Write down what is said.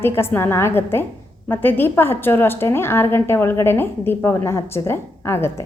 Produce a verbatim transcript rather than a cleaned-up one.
ಕಾರ್ತಿಕ ಸ್ನಾನ ಆಗುತ್ತೆ. ಮತ್ತು ದೀಪ ಹಚ್ಚೋರು ಅಷ್ಟೇ, ಆರು ಗಂಟೆ ಒಳಗಡೆನೆ ದೀಪವನ್ನು ಹಚ್ಚಿದ್ರೆ ಆಗುತ್ತೆ.